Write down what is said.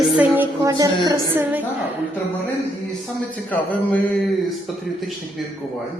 Синій колір красивий. Так, ультрамарин. І саме цікаве, ми з патріотичних міркувань.